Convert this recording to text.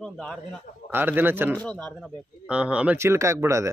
ಒಂದು 6 ದಿನ. 6 ದಿನ ಚೆನ್ನಾಗಿ. ಒಂದು 6 ದಿನ ಬೇಕು. ಹಾಂ ಹಾಂ ಆಮೇಲೆ ಚೀಲಕ್ಕೆ ಹಾಕ್ಬಿಡೋದೆ.